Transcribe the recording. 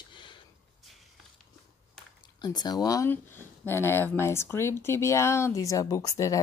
And so on. Then I have my Scribd TBR. These are books that